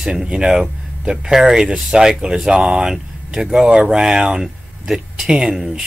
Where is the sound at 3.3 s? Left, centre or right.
Centre.